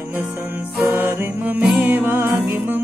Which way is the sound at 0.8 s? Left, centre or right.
Right.